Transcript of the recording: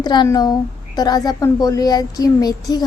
मित्रांनो, तर आज आपण बोलूया की मेथी.